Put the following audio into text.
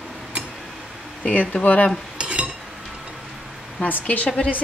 دیگه دوباره مسکیش بریزیم.